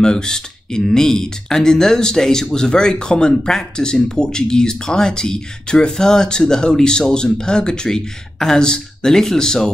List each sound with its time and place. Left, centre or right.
0.0 s speech: centre